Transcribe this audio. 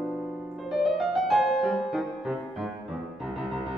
(no speech)